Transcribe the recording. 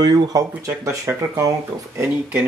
Show you how to check the shutter count of any Canon.